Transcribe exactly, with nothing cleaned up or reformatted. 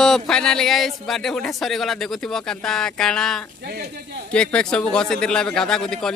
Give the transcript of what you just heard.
Finally guys, birthday ବୁଟେ ସରିଗଲା। ଦେଖୁଥିବ କେନ୍ତା କାଣା କେକ୍ ଫେକ୍ ସବୁ ଘଷି ଦେଲା। ଏବେ ଗାଧା ଗୁଧି କଲି।